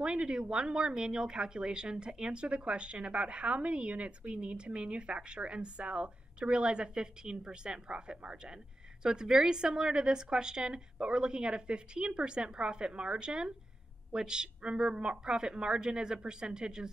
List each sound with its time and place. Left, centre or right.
0.0 s a woman's voice: centre